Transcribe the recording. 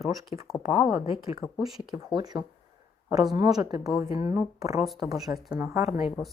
Трошки вкопала, декілька кущиків хочу розмножити, бо він, ну, просто божественно гарний.